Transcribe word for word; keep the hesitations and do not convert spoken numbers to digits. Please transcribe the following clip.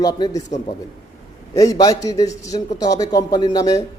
আপনি ডিসকাউন্ট পাবেন। এই বাইকটি রেজিস্ট্রেশন করতে হবে কোম্পানির নামে।